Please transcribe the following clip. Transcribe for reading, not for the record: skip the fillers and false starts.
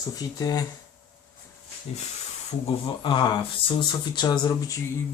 Sufity i Aha, sufit trzeba zrobić i